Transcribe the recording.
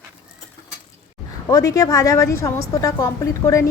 ওদিকে ভাজাভাজি সমস্তটা কমপ্লিট করে।